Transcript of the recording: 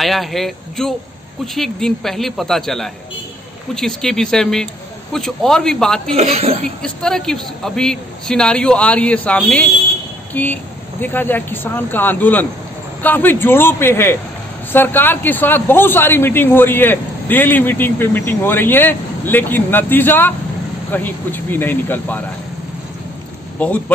आया है जो कुछ एक दिन पहले पता चला है। कुछ इसके विषय में कुछ और भी बातें हैं, क्योंकि इस तरह की अभी सिनारियो आ रही है सामने कि देखा जाए किसान का आंदोलन काफी जोड़ों पे है, सरकार के साथ बहुत सारी मीटिंग हो रही है, डेली मीटिंग पे मीटिंग हो रही है, लेकिन नतीजा कहीं कुछ भी नहीं निकल पा रहा है। बहुत।